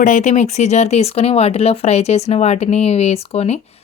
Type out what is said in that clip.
ఇప్పుడైతే mixie jar తీసుకొని వాటిలో ఫ్రై చేసిన వాటిని వేసుకొని.